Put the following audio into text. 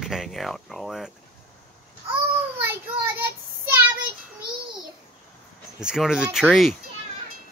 Hang out and all that. Oh my God, that's savage me. It's going to the tree.